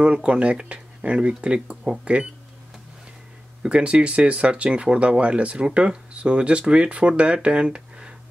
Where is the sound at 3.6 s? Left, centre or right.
Right.